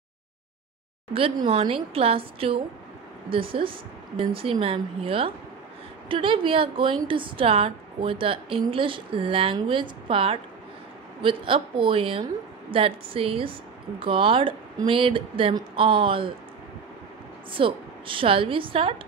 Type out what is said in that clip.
Good morning, class 2. This is Bincy ma'am here. Today we are going to start with the English language part with a poem that says God made them all. So, shall we start?